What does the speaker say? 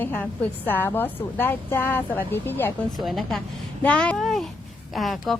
ค่ะปรึกษาบอสสุได้จ้า สวัสดีพี่ใหญ่คนสวยนะคะ ได้ ก็